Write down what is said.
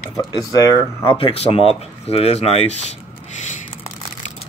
If it's there, I'll pick some up because it is nice.